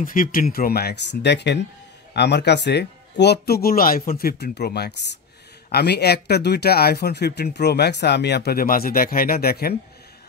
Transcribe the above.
15 Pro Max। দেখেন আমার কাছে কতগুলো iPhone 15 Pro Max। আমি একটা দুইটা iPhone 15 Pro Max আমি আপনাদের মাঝে দেখাই না। দেখেন।